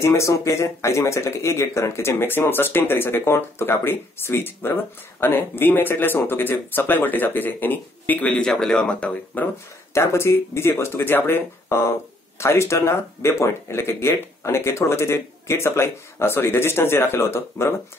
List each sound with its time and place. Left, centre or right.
0.0 s speech: left
9.9 s speech: left